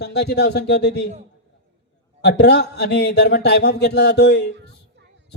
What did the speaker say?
संघाची धावसंख्या होती ती 18 आणि दरम्यान टाइम ऑफ घेतला जातोय.